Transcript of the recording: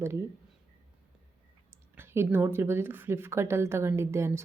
ಬರೀ. ಇದು ನೋಡ್ತಿರ್ಬೋದು, ಇದು ಫ್ಲಿಪ್ಕಾರ್ಟಲ್ಲಿ ತಗೊಂಡಿದ್ದೆ ಅನ್ಸುತ್ತೆ.